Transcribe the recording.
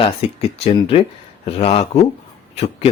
ராசிக்கு சென்று ராகு சுக்கிர.